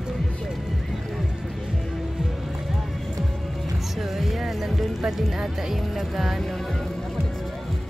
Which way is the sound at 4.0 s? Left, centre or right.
Centre.